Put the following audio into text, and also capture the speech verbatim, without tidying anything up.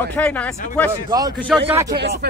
Okay, now answer the question. Because your God can't answer for